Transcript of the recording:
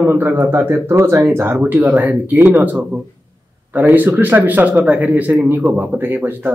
मन्त्र गर्दा, त्यत्रो चाहिँ झारबुटी गर्दाखेरि केही नछोको, तर येशू ख्रीष्टलाई विश्वास गर्दाखेरि यसरी निको भएको देखेपछि त।